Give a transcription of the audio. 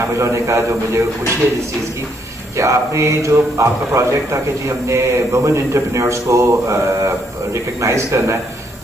शामिल होने का जो मुझे खुशी है जिस चीज़ की कि आपने जो आपका प्रोजेक्ट था कि जी हमने वुमेन एंटरप्रेन्योर्स को रिकग्नाइज करना है।